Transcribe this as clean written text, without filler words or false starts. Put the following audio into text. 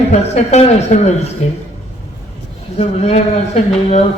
पत्रकार असं बघितले, आता उदाहरणार्थ मी.